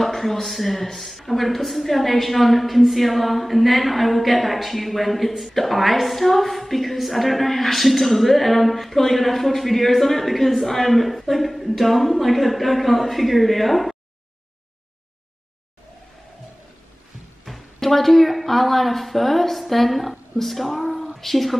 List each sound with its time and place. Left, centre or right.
0.0 s a woman's voice: centre
17.5 s a woman's voice: centre